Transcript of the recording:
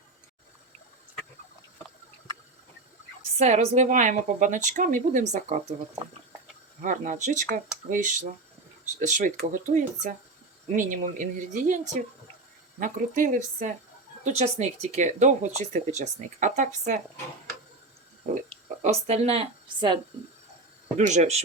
Все, розливаємо по баночкам і будемо закатувати. Гарна аджичка вийшла, швидко готується, мінімум інгредієнтів. Накрутили все. Тут часник тільки довго чистити часник. А так все остальне все дуже швидко.